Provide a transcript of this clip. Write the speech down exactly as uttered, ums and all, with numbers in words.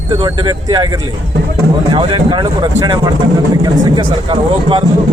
ದೊಡ್ಡ ವ್ಯಕ್ತಿ ಆಗಿರಲಿ, ಅವ್ರನ್ನ ಯಾವುದೇ ಕಾರಣಕ್ಕೂ ರಕ್ಷಣೆ ಮಾಡ್ತಕ್ಕಂಥ ಕೆಲಸಕ್ಕೆ ಸರ್ಕಾರ ಹೋಗಬಾರ್ದು.